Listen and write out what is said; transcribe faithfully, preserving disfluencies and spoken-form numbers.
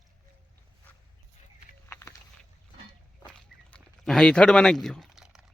હા, એ થડમાં નાખી દો.